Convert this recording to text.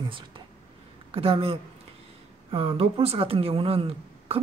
했을 때. 그 다음에 no force 같은 경우는.